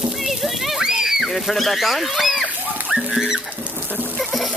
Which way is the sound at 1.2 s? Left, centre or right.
Centre.